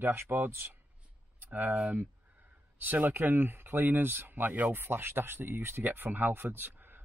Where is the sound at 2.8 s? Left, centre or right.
Right.